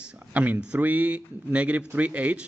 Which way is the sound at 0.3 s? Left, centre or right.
Right.